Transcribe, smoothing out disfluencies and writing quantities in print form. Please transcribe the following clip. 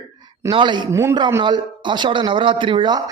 நாளை மூன்றாம் நாள் ஆஷாட நவராத்திரி விழா.